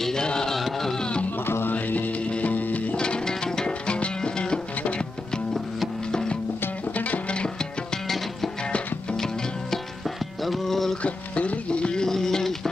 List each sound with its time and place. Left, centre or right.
0.0 s chant: centre
0.6 s music: centre
1.4 s music: left
1.7 s music: left
2.2 s music: left
2.5 s music: left
3.0 s music: centre
7.0 s music: left
7.3 s music: left
9.1 s music: centre
11.0 s a sound: left; by 12.5 s centre